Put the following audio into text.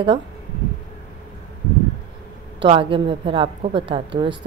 तो आगे मैं फिर आपको बताती हूँ। इस।